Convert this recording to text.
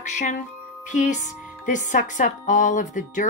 Piece. This sucks up all of the dirt.